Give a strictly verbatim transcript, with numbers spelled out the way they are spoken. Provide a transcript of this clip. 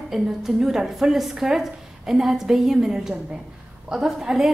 انه التنورة ال full skirt انها تبين من الجنبين، واضفت عليه.